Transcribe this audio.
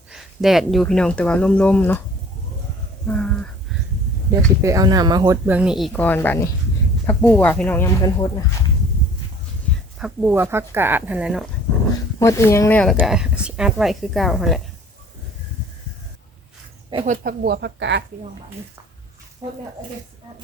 แดดอยู่พี่น้องแต่ว่าร่มๆเนาะ เดี๋ยวสิไปเอาน้ำมาหดเบื้องนี้อีกก่อนบัดนี้ ผักบัวพี่น้องยังบ่ทันหดนะ ผักบัวผักกาดหั่นแหละเนาะ หดอีหยังแล้วแล้วก็สิอัดไว้คือเก่าหั่นแหละ ไปหดผักบัวผักกาดพี่น้องบัดนี้ หดแล้วแล้วก็สิอัด